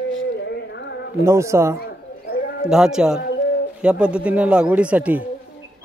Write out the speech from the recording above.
9-6, 10-4 या पद्धतीने लागवडीसाठी.